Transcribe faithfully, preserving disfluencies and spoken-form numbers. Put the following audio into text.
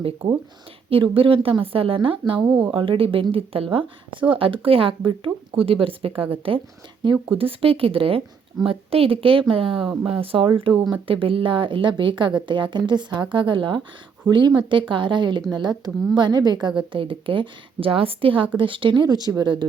ಬೇಕು. ಈ ರುಬ್ಬಿರುವಂಥ ಮಸಾಲಾನ ನಾವು ಆಲ್ರೆಡಿ ಬೆಂದಿತ್ತಲ್ವ, ಸೊ ಅದಕ್ಕೆ ಹಾಕಿಬಿಟ್ಟು ಕುದಿ ಬರಿಸ್ಬೇಕಾಗತ್ತೆ. ನೀವು ಕುದಿಸ್ಬೇಕಿದ್ರೆ ಮತ್ತೆ ಇದಕ್ಕೆ ಸಾಲ್ಟು ಮತ್ತು ಬೆಲ್ಲ ಎಲ್ಲ ಬೇಕಾಗತ್ತೆ, ಯಾಕೆಂದರೆ ಸಾಕಾಗಲ್ಲ. ಹುಳಿ ಮತ್ತು ಖಾರ ಹೇಳಿದ್ನಲ್ಲ, ತುಂಬಾ ಬೇಕಾಗತ್ತೆ ಇದಕ್ಕೆ. ಜಾಸ್ತಿ ಹಾಕಿದಷ್ಟೇ ರುಚಿ ಬರೋದು.